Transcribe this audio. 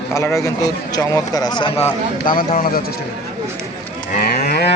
কালারও কিন্তু চমৎকার আছে। আমরা দামের ধারণা দেওয়ার চেষ্টা করি।